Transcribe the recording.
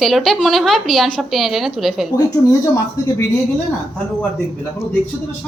Sellotape মনে হয় প্রিয়ান সব টেনে টেনে তুলে ফেলবে। ওকে একটু নিয়ে যাও, মাথা থেকে বেরিয়ে গেলে না তাহলে ও আর দেখবে না। এখন ও দেখছো তো।